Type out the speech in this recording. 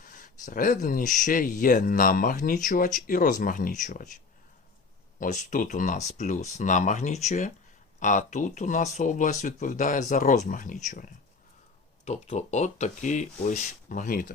Всередині ще є намагнічувач і розмагнічувач. Ось тут у нас плюс намагнічує, а тут у нас область відповідає за розмагнічування. Тобто от такий ось магнітик.